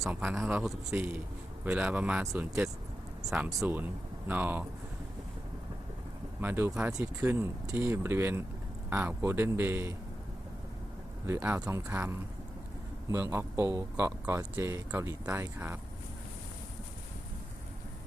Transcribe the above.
2564 เวลาประมาณ 07:30 น มาดูพระอาทิตย์ขึ้นที่บริเวณอ่าวโกลเด้นเบย์หรืออ่าวทองคำ เมืองออกโป เกาะกอเจ เกาหลีใต้ครับ